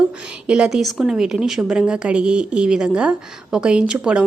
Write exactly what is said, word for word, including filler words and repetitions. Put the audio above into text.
ఇలా తీసుకున్న వీటిని శుభ్రంగా కడిగి ఈ విధంగా ఒక ఇంచు పొడవు.